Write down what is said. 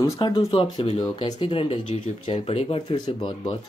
नमस्कार दोस्तों, आप सभी लोगों का SK grand HD YouTube channel पर एक बार फिर से बहुत बहुत।